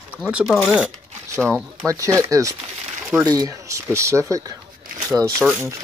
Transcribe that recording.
That's about it. So my kit is pretty specific to a certain